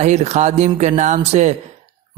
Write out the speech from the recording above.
खादिम के नाम से।